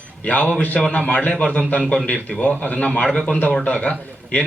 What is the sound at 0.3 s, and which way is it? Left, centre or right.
A man's voice, left.